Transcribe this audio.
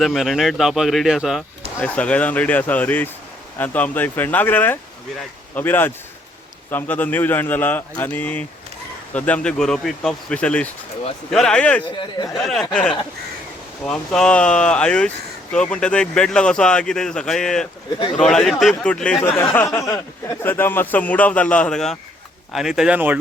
Marinate जावपाक ready आसा. हे सगळे जाण रेडी आसा. हरीश आनी तो आमचो एक फ्रेंड, नाव कितें रे? अभिराज. अभिराज. तो आमकां तो न्यू जॉयन जाला आनी सद्या आमचे गोरोपी टॉप स्पेशलिस्ट. आयुष, हो आमचो आयुष. तो पण तेजो एक बॅड लक असो आहा की तेजे सकाळी रोडाची टीप तुटली, सो ताका मातसो मूड ऑफ जाल्लो आसा ताका आनी तेज्यान व्हडलो.